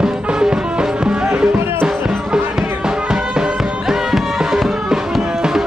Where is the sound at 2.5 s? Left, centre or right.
Right.